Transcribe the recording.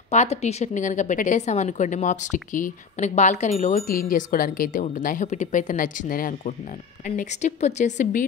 పాత టీషర్ట్ని కనుక పెట్టేసామనుకోండి మాప్ స్టిక్కి, మనకి బాల్కనీలో కూడా క్లీన్ చేసుకోవడానికి అయితే ఉంటుంది. I hope ఈ టిప్ అయితే నచ్చిందని అనుకుంటున్నాను. And next tip వచ్చేసి.